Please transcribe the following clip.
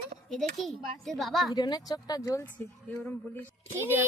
এটা কি তোর বাবা? হিরণের চোখটা জ্বলছে, এরকম বলিস।